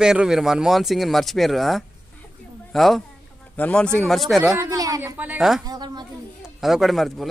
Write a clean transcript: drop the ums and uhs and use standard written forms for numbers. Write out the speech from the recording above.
మర్చిపోయారు మీరు మన్మోహన్ సింగ్ మర్చిపోయారు. మన్మోహన్ సింగ్ మర్చిపోయారా? అదొకటి మర్చిపోలే.